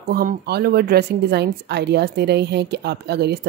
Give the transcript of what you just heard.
को हम all over dressing design ideas दे रहे हैं कि आप अगर इस